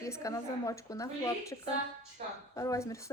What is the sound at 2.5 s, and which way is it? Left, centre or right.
Speech, centre.